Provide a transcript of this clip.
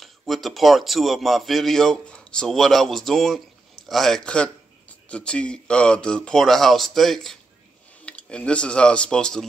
With the part 2 of my video. So what I was doing, I had cut the porterhouse steak, and this is how it's supposed to